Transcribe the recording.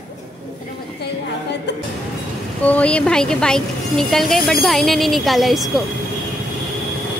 ओ ये भाई के बाइक निकल गई, बट भाई ने नहीं निकाला इसको।